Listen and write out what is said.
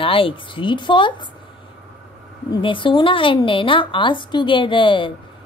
Like sweet falls? Sona and Naina asked together.